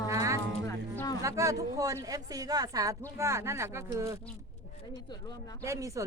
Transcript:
นะ แล้วก็ทุกคน FC ก็สาธุก็นั่นแหละก็คือ ได้มีส่วนร่วมแล้ว ได้มีส่วน